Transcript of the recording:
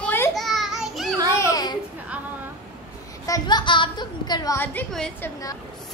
तजवा आप तो करवा दे क्विज अपना।